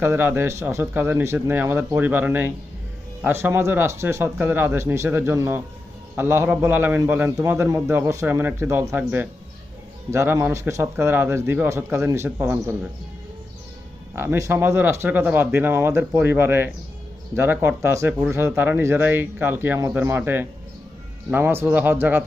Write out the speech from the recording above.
কাজের আদেশ, অসৎ কাজের নিষেধ নেই, আমাদের পরিবারে নেই। আর সমাজ ও রাষ্ট্রে সৎ কাজের আদেশ নিষেধের জন্য আল্লাহ রাব্বুল আলামিন বলেন, তোমাদের মধ্যে অবশ্যই এমন একটি দল থাকবে যারা মানুষকে সৎ কাজের আদেশ দিবে, অসৎ কাজের নিষেধ প্রদান করবে। আমি সমাজ ও রাষ্ট্রের কথা বাদ দিলাম, আমাদের পরিবারে যারা কর্তা আছে, পুরুষ আছে, তারা নিজেরাই কাল কিয়ামতের মাঠে নামাজ, রোজা, হজ, যাকাত।